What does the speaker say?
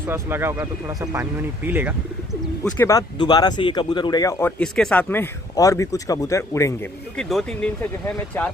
वास लगा होगा तो थोड़ा सा पानी वानी पी लेगा। उसके बाद दोबारा से ये कबूतर उड़ेगा और इसके साथ में और भी कुछ कबूतर उड़ेंगे, क्योंकि 2-3 दिन से जो है मैं 4